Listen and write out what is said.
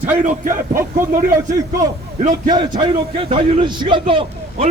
자유롭게 벚꽃놀이 할 수 있고 이렇게 자유롭게 다니는 시간도.